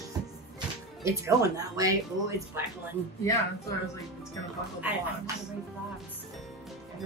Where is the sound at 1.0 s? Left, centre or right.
Centre.